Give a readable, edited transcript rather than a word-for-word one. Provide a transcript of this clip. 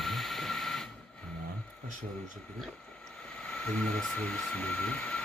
Tamam. Aşağı doğru çekerek. Elinle bastırabilirsin bölgeyi.